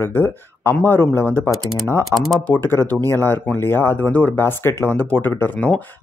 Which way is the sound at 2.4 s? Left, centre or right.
Left.